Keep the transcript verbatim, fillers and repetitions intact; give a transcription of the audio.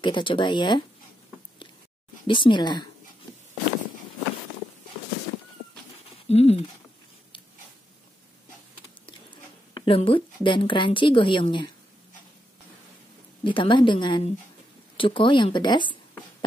Kita coba ya. Bismillah. Hmm. Lembut dan crunchy gohyongnya. Ditambah dengan cuko yang pedas.